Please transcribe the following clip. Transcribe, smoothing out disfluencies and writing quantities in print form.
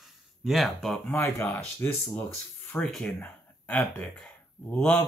Yeah, but my gosh, this looks freaking epic. Love.